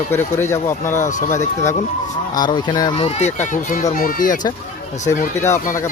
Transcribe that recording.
করে করে যাব, আপনারা সবাই দেখতে থাকুন। আর ওইখানে মূর্তি, একটা খুব সুন্দর মূর্তি আছে, সেই মূর্তিটা আপনারা।